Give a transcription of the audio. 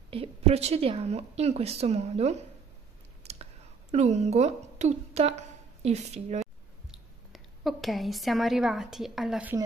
E procediamo in questo modo lungo tutto il filo. Ok, siamo arrivati alla fine.